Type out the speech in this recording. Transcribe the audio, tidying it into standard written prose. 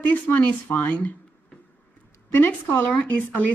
This one is fine. The next color is